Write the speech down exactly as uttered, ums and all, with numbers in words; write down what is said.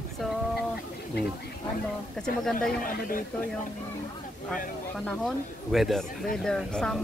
So, Mm. ano, kasi maganda yung ano dito, yung ah, panahon, Weather. Weather, summer.